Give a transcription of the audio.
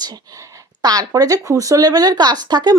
তারপরে যে খুচরো লেভেলের কাজ থাকে।